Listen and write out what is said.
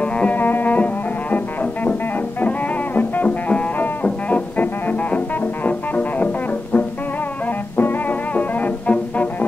(no speech)